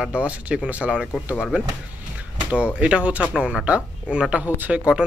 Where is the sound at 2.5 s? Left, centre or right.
Right.